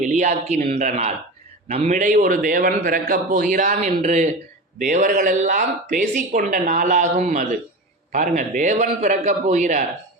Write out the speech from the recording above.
வெளியாக்கி நின்ற நாள். நம்மிடை ஒரு தேவன் பிறக்கப் போகிறான் என்று தேவர்களெல்லாம் பேசிக்கொண்ட நாளாகும் அது. பாருங்க, தேவன் பிறக்கப் போகிறார்.